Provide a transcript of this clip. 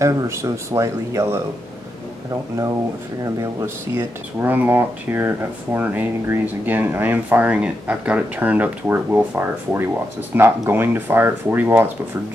Ever so slightly yellow. I don't know if you're going to be able to see it. So we're unlocked here at 480 degrees. Again, I am firing it. I've got it turned up to where it will fire at 40 watts. It's not going to fire at 40 watts, but for